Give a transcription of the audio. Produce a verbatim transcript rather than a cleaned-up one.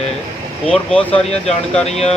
ہور بہت ساریاں جانکاریاں۔